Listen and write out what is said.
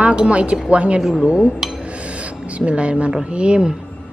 Aku mau icip kuahnya dulu. Bismillahirrahmanirrahim.